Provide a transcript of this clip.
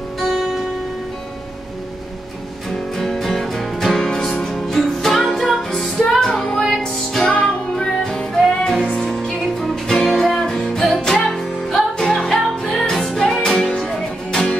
You front up a stoic, strong red face to keep from feeling the depth of your helpless rage.